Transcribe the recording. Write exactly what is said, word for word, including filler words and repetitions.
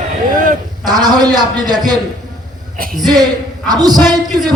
তা না হইলে আপনি দেখেন যে আবু সাইদকে যে।